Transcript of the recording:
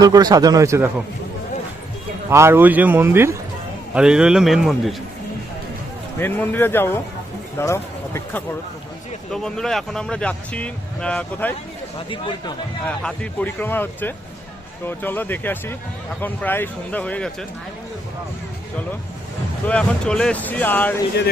করে সাজানো হয়েছে দেখো। আর ওই যে মন্দির, আর এই রইলো মেন মন্দির। মেন মন্দিরে যাবো, দাঁড়াও অপেক্ষা করো। তো বন্ধুরা এখন আমরা যাচ্ছি কোথায়? হাতির পরিক্রমা। হ্যাঁ, হাতির পরিক্রমা হচ্ছে। তো চলো দেখে আসি। এখন প্রায় সন্ধ্যা হয়ে গেছে, চলো। তো এখন চলে এসেছি। আর এই যে।